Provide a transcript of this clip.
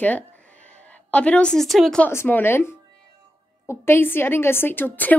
I've been on since 2 o'clock this morning. Well, basically, I didn't go to sleep till 2